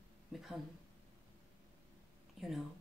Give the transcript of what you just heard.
Because, you know.